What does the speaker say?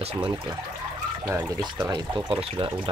Menit lah. Nah, jadi setelah itu kalau sudah udah.